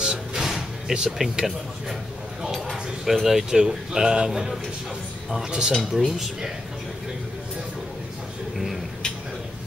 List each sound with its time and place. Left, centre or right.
0.0 s music: centre
2.7 s a sound: centre
3.5 s speech: right
5.7 s speech: centre